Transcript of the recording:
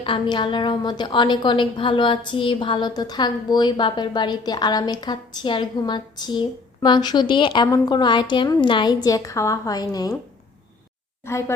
আমি আল্লাহর রহমতে অনেক অনেক ভালো আছি। ভালো তো থাকবোই, বাপের বাড়িতে আরামে খাচ্ছি আর ঘুমাচ্ছি। মাংস দিয়ে এমন কোনো আইটেম নাই যে খাওয়া হয় নাই। ভাই।